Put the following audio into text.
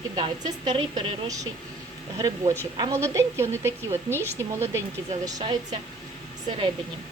Кидаю. Це старий переросший грибочок. А молоденькі, вони такі от ніжні, молоденькі залишаються всередині.